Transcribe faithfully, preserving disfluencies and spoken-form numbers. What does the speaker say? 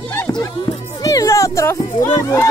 Y el otro.